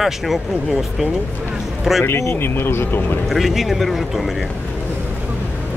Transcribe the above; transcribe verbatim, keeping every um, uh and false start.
Вчорашнього круглого столу, про яку Релігійний мир у Житомирі. Релігійний мир у Житомирі.